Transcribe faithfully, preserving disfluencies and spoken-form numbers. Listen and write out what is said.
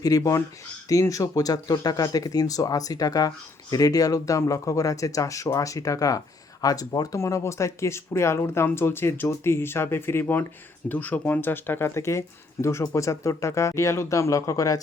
Free bond তিনশো পঁচাত্তর টাকা থেকে তিনশো আশি টাকা। রেডি আলুর দাম লক্ষ্য করা যাচ্ছে চারশো আশি টাকা। আজ বর্তমান অবস্থায় কেশপুরে আলুর দাম চলছে জ্যোতি হিসাবে ফ্রি বন্ড দুশো পঞ্চাশ টাকা থেকে দুশো পঁচাত্তর টাকা। রেডি আলুর দাম লক্ষ্য করা যাচ্ছে।